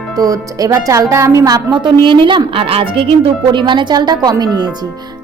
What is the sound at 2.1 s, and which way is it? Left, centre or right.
A woman's voice, right.